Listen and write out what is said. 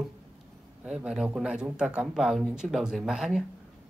Đấy, và đầu còn lại chúng ta cắm vào những chiếc đầu giải mã nhé.